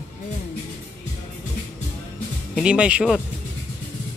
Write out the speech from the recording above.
Ayan. Hindi may shoot.